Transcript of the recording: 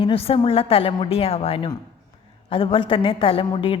മിനുസമുള്ള തലമുടിയാവാനും അതുപോലെ തന്നെ തലമുടി.